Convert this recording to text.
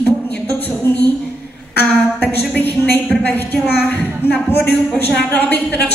Výborně to, co umí. A takže bych nejprve chtěla na pódium, požádala bych teda.